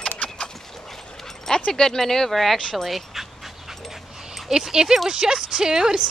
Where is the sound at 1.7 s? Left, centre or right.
Centre.